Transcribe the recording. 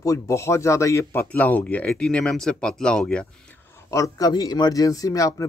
बहुत ज़्यादा ये पतला हो गया, 18 mm से पतला हो गया, और कभी इमरजेंसी में आपने